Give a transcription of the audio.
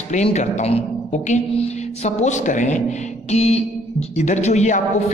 Explain करता हूं। Okay, suppose करें कि इधर जो ये आपको